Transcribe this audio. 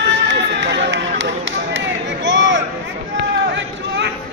বাবাই আমার বড়।